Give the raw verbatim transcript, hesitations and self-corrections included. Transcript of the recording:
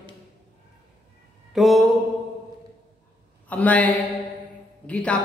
तो अब मैं गीता।